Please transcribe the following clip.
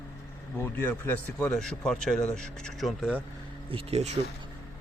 Bu diğer plastik var ya, şu parçayla da şu küçük contaya ihtiyaç yok.